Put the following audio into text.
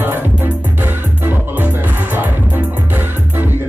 Buffalo stand.